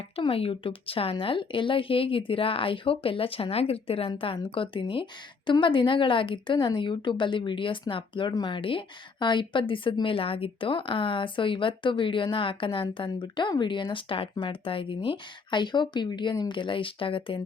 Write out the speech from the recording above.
To my YouTube channel. ಎಲ್ಲ ಹೇಗಿದ್ದೀರಾ? I hope ಎಲ್ಲ ಚೆನ್ನಾಗಿರ್ತೀರ ಅಂತ ಅನ್ಕೋತೀನಿ. ತುಂಬ ದಿನಗಳಾಗಿತ್ತು ನಾನು ಯೂಟ್ಯೂಬಲ್ಲಿ ವೀಡಿಯೋಸ್ನ ಅಪ್ಲೋಡ್ ಮಾಡಿ, 20 ದಿವಸದ ಮೇಲೆ ಆಗಿತ್ತು. ಸೊ ಇವತ್ತು ವೀಡಿಯೋನ ಹಾಕೋಣ ಅಂತ ಅಂದ್ಬಿಟ್ಟು ವೀಡಿಯೋನ ಸ್ಟಾರ್ಟ್ ಮಾಡ್ತಾ ಇದ್ದೀನಿ. I hope ಈ ವಿಡಿಯೋ ನಿಮಗೆಲ್ಲ ಇಷ್ಟ ಆಗುತ್ತೆ ಅಂತ.